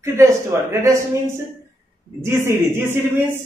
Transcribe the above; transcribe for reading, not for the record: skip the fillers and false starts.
Greatest one. Greatest means GCD. GCD means